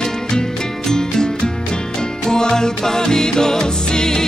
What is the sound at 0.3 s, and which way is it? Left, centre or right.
Music, left.